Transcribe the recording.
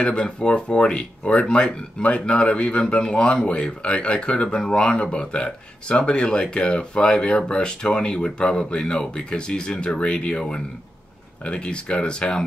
Have been 440, or it might not have even been Longwave. I could have been wrong about that. Somebody like 5 Airbrush Tony would probably know, because he's into radio and I think he's got his ham